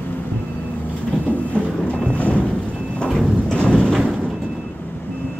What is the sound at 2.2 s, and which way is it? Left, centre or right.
Music, left.